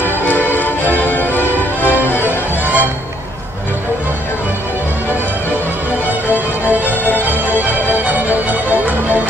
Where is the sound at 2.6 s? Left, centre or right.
Right.